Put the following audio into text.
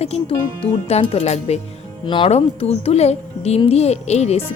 কিন্তু দুর্দান্ত লাগবে। নরম তুলতুলে ডিম দিয়ে এই রেসিপি।